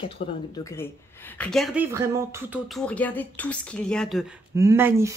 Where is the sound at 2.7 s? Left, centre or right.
Centre.